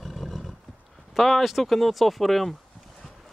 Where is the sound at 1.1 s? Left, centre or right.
Centre.